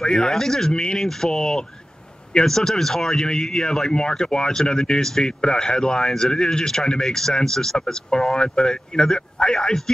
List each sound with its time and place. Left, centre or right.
0.0 s speech: centre